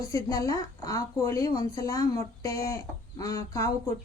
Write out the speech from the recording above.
ತೋರಿಸಿದ್ನಲ್ಲ, ಆ ಕೋಳಿ ಒಂದ್ಸಲ ಮೊಟ್ಟೆ ಕಾವು ಕೊಟ್ಟು.